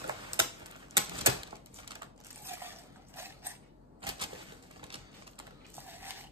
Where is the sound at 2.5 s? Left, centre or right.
Centre.